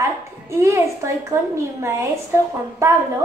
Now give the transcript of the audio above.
Y estoy con mi maestro Juan Pablo.